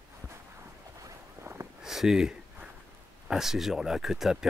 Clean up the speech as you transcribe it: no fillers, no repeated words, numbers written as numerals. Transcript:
C'est à ces heures-là que tu as